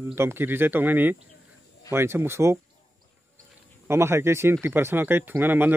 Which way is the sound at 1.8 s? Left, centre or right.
Right.